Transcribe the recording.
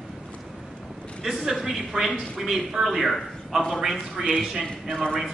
This is a 3D print we made earlier of Lorraine's creation and Lorraine's